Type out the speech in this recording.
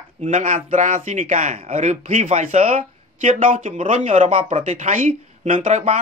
និង AstraZeneca ឬ Pfizer ជាដូសជំរុញរបស់ប្រទេសថៃនឹងត្រូវបាន។